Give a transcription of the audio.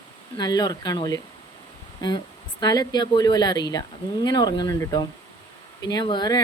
നല്ല ഉറക്കമാണ് ഓല്. സ്ഥലം എത്തിയാൽ പോലും ഓല അറിയില്ല, അങ്ങനെ ഉറങ്ങുന്നുണ്ട് കേട്ടോ. പിന്നെ ഞാൻ വേറെ.